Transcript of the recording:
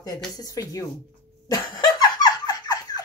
This is for you.